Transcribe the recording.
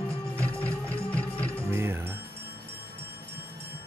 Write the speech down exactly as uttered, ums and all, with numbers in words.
Mia.